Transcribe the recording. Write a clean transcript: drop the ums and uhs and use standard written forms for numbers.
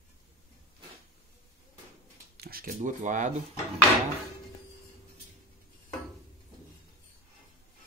Acho que é do outro lado. Vamos lá.